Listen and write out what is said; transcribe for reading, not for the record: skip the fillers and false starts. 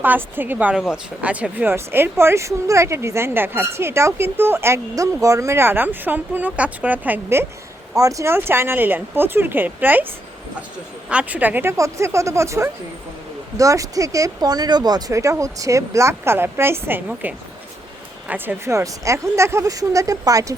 5 থেকে 12 বছর। আচ্ছা ভিউয়ার্স, এরপরে সুন্দর একটা ডিজাইন দেখাচ্ছি, এটাও কিন্তু একদম গরমের আরাম, সম্পূর্ণ কাজ করা থাকবে, original China linen, প্রচুর ঘের। প্রাইস 800 টাকা। এটা কত থেকে কত বছর? 10 থেকে 15 বছর। এটা হচ্ছে black colour, price same. Okay. আচ্ছা ভিউয়ার্স, এখন দেখাবো সুন্দর একটা পার্টি।